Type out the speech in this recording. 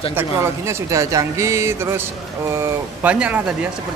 Teknologinya sudah canggih, terus banyaklah tadi ya, seperti.